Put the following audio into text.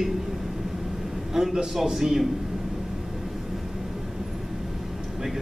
Anda sozinho. Como é que